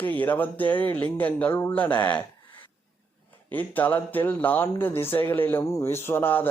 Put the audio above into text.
27 லிங்கங்கள் உள்ளன. இத்தலத்தில் 4 திசைகளிலும் விஸ்வநாதர்.